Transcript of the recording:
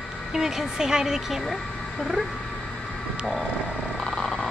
You can say hi to the camera.